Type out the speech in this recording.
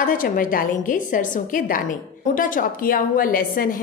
आधा चम्मच डालेंगे सरसों के दाने। मोटा चॉप किया हुआ लहसुन है।